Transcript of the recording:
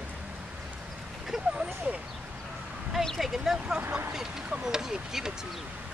Come on in. I ain't taking nothing across no fence. You come over here and give it to me.